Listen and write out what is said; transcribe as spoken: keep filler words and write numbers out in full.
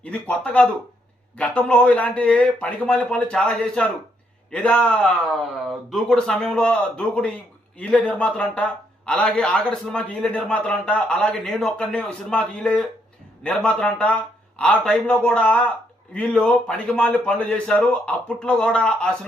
ఇది కొత్త కాదు. గతంలో ఇలాంటి పనికిమాలిన పనులు చాలా చేశారు. ఏదా దూకుడు సమయంలో దూకుడు వీళ్ళే నిర్మాతలంట, అలాగే ఆఖరి సినిమాకి వీళ్ళే నిర్మాతలంట, అలాగే నేను ఒక్కడిని సినిమాకి వీళ్ళే నిర్మాతలంట. ఆ టైంలో కూడా వీళ్ళు పనికిమాలిన పనులు చేశారు. అప్పట్లో కూడా ఆ సినిమా.